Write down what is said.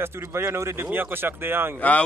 Tulibaiwa na ule demu yako Shaq the Young. Ah.